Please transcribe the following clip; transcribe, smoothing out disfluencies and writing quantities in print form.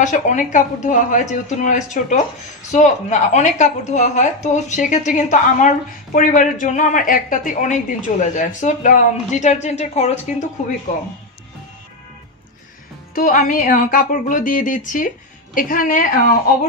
বাসায় অনেক কাপড় ধোয়া হয়, যেহেতু নুরাইস ছোট, সো অনেক কাপড় ধোয়া হয়, তো সেক্ষেত্রে কিন্তু আমার পরিবারের জন্য আমার একটাতেই অনেক দিন চলে যায়। সো ডিটারজেন্টের খরচ কিন্তু খুবই কম। তো আমি কাপড়গুলো দিয়ে দিচ্ছি এখানে।